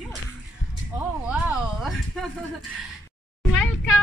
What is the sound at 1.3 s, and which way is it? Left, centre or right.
Speech, centre.